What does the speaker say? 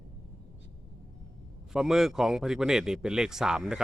ฝ่ามือของพระพิฆเนศนี่เป็นเลข3นะคร